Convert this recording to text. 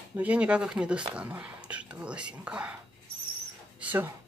Но я никак их не достану. Что-то волосинка. Все.